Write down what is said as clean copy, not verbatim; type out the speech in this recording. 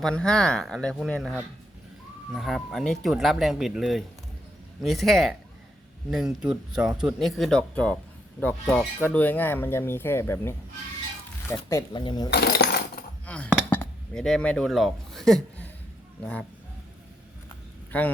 2,500อะไรพวกนี้นะครับ อันนี้จุดรับแรงบิดเลย มีแค่1.2จุดนี่คือดอกจอก ดอกจอกก็ดูง่ายๆมันจะมีแค่แบบนี้ แต่เต็ดมันจะมี ไม่ได้ไม่โดนหลอก นะครับ ข้าง